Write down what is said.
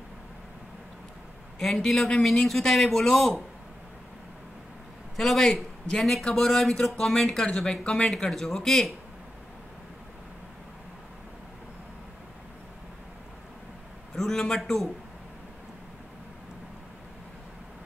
એન્ટીલોપનો meaning શું થાય ભાઈ, બોલો. ચલો ભાઈ, જેને ખબર હોય મિત્રો કોમેન્ટ કરજો ભાઈ, કમેન્ટ કરજો. Okay, rule number 2.